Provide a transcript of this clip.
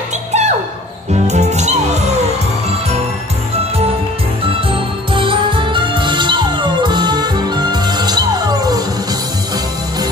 Kau.